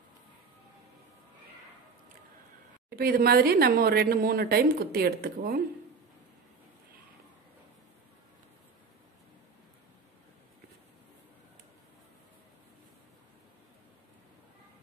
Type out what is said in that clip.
இப்போ இது மாதிரி நம்ம ஒரு 2-3 டைம் குத்தி எடுத்துக்குவோம்.